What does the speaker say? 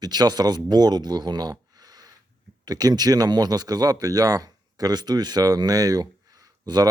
Під час розбору двигуна. Таким чином, можна сказати, я користуюся нею.